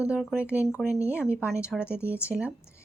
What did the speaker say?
সুন্দর করে ক্লিন করে নিয়ে আমি পানি ঝরাতে দিয়েছিলাম।